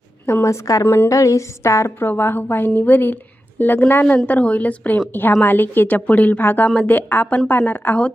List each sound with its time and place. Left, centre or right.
0.4 s a woman's voice: left
0.9 s a woman's voice: left
1.1 s a woman's voice: left
2.0 s a woman's voice: left
4.3 s a woman's voice: left